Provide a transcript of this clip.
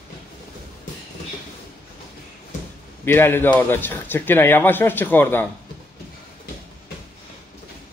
Bir eli de orada. Çık, çık yine yavaş yavaş çık oradan.